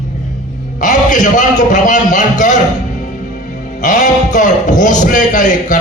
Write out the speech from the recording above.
आपके जबान को प्रमाण मानकर आपका भोसले का एक।